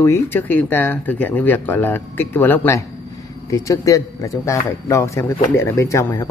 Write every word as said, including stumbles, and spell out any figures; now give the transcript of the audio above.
Chú ý trước khi chúng ta thực hiện cái việc gọi là kích cái block này thì trước tiên là chúng ta phải đo xem cái cuộn điện ở bên trong này nó.